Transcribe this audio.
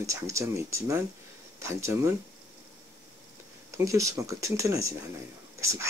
장점은 있지만 단점은 통기부스만큼 튼튼하진 않아요. 그래서.